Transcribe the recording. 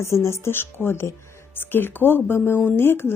Занести шкоди, скількох би ми уникнули.